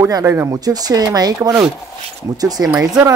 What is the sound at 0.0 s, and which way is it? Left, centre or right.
Speech, right.